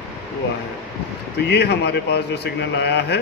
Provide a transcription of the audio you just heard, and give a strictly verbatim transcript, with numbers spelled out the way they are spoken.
हुआ है। तो ये हमारे पास जो सिग्नल आया है।